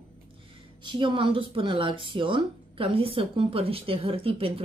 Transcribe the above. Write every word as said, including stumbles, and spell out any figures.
Și eu m-am dus până la Action, că am zis să cumpăr niște hârtii pentru